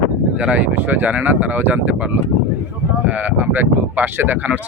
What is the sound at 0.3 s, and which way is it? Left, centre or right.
Speech, right.